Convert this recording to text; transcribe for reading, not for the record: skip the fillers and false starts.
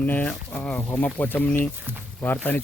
તમને હોમા પોચમની વાર્તાની.